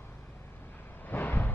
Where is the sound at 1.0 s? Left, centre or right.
Left.